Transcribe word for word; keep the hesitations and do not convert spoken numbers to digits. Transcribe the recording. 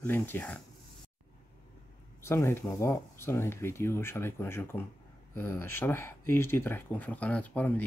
الامتحان. وصلنا لنهاية الموضوع، وصلنا لنهاية الفيديو، إن شاء الله يكون عجبكم آه، الشرح. أي جديد راح يكون في القناة.